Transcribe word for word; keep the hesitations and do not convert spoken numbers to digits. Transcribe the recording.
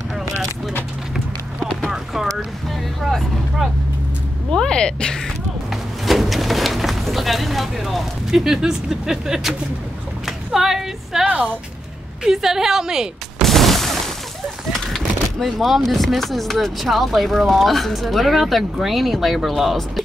Our last little Hallmark card. Brooke, Brooke. What? Look, I didn't help you at all. You just did it by yourself. You said help me. My mom dismisses the child labor laws. What about the granny labor laws?